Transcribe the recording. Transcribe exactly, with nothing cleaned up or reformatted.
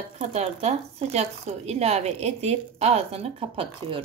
Kadar da sıcak su ilave edip ağzını kapatıyorum.